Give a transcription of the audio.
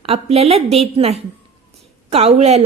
आपल्याला देत नाही. कावळ्याला.